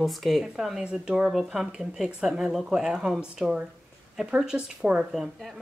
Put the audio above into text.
I found these adorable pumpkin picks at my local at-home store. I purchased 4 of them. At